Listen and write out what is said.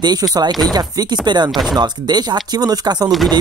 Deixa o seu like aí, já fica esperando, Platinovski. Deixa, ativa a notificação do vídeo aí.